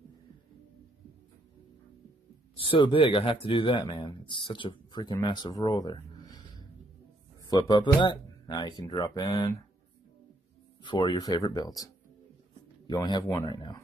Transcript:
So big, I have to do that, man. It's such a freaking massive roll there. Flip up that. Now you can drop in for your favorite builds. You only have one right now.